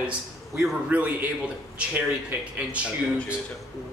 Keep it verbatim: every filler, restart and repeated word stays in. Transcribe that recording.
We were really able to cherry pick and choose, choose.